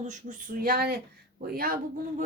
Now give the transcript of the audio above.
Konuşmuşsun. Yani ya bu bunun.